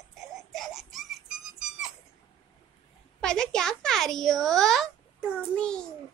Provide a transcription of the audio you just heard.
चलो चलो चलो चलो चलो। फायदा क्या खा रही हो? टॉमी।